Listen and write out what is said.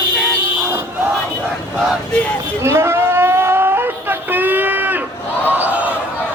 নারায়ে তাকবীর।